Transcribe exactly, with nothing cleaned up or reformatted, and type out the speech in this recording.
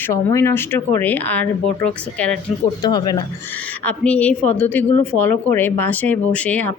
সময় নষ্ট করে আর বোটক্স, ক্যারাটিন করতে হবে না। আপনি এই পদ্ধতিগুলো ফলো করে বাসায় বসে।